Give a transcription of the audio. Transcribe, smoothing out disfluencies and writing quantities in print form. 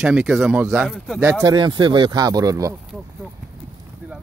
Semmi közöm hozzá, de egyszerűen föl vagyok háborodva.